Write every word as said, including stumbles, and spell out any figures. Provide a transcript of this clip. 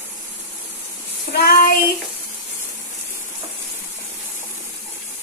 Fry.